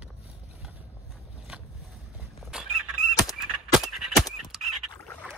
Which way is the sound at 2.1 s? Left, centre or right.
Centre.